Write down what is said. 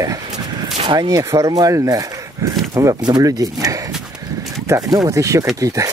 а не формальное веб-наблюдение. Так, ну вот еще какие-то.